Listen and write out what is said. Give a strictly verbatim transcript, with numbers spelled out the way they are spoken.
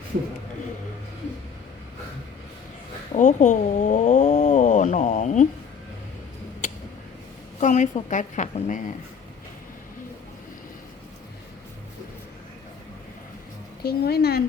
โอ้โห หนอง กล้องไม่โฟกัสค่ะคุณแม่ ทิ้งไว้นาน